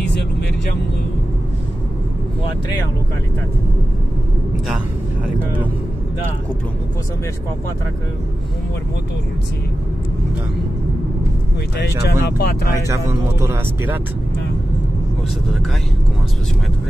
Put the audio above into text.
Dieselul mergeam cu a treia în localitate. Da, are cuplu. Da, cuplu. Nu poți să mergi cu a patra că omori motorul ție. Da. Uite, aici în a patra. Aici având motor aspirat. Da. 100 de cai, cum am spus și mai devreme.